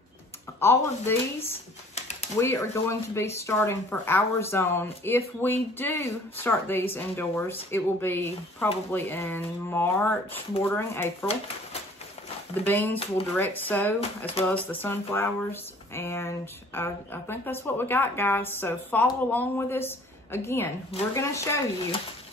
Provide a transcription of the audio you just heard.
All of these we are going to be starting for our zone. If we do start these indoors, it will be probably in March, bordering April. The beans will direct sow, as well as the sunflowers. And I think that's what we got, guys. So follow along with us. Again, we're gonna show you.